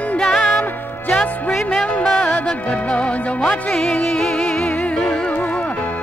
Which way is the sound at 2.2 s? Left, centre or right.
Left.